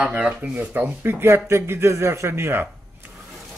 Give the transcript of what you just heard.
Camera când ăsta, un pic te ghidezi așa în ea.